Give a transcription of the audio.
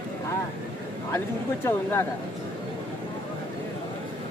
ఆ నుంచి ఉరికొచ్చావు ఇందాక.